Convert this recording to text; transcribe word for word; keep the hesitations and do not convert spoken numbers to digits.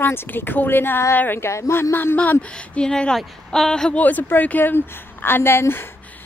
Frantically calling her and going, "Mum, mum, mum," you know, like, oh, her waters are broken. And then